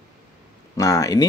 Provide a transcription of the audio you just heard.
Nah, ini